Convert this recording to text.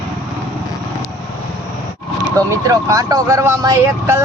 તો મિત્રો, કાંટો કરવામાં 1 કલાક.